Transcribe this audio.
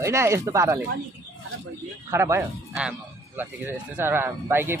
होइन, यस्तो पाराले खराब भयो। आमा ल ठिकै छ, यस्तो छ। र बाइकै।